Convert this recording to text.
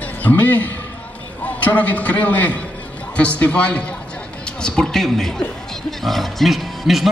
Ми вчора відкрили фестиваль спортивний, міжнародний.